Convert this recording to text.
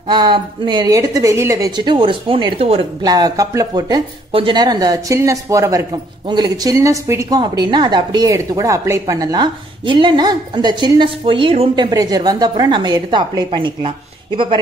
எடுத்து வெளியில வச்சுட்டு ஒரு ஸ்பூன் எடுத்து ஒரு கப்ல போட்டு கொஞ்ச நேரம் அந்த சில்னஸ் போற வரைக்கும், உங்களுக்கு சில்னஸ் பிடிக்கும் அப்படின்னா அதை அப்படியே எடுத்து கூட அப்ளை பண்ணலாம். இல்லைன்னா அந்த சில்னஸ் போய் ரூம் டெம்பரேச்சர் வந்த அப்புறம் நம்ம எடுத்து அப்ளை பண்ணிக்கலாம். இப்ப.